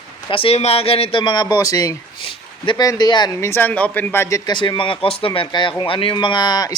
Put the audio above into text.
Kasi yung mga ganito mga bossing, depende yan. Minsan open budget kasi yung mga customer, kaya kung ano yung mga